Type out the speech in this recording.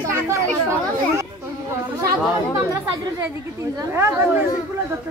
আমরা চারজন, এদিকে তিনজন।